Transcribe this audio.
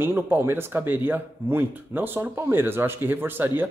No Palmeiras caberia muito. Não só no Palmeiras, eu acho que reforçaria.